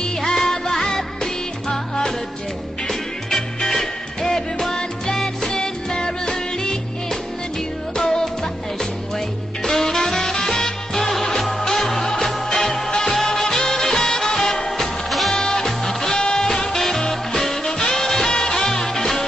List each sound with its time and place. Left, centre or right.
0.2 s music: centre
5.5 s music: left
14.8 s music: centre